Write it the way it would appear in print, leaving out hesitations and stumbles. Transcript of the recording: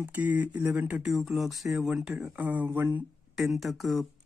कि 11:30 o'clock से 1:10 तक।